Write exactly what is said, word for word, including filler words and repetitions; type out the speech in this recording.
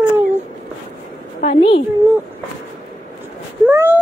पानी।